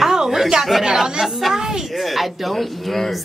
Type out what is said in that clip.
Oh, we got to get on this site. I don't use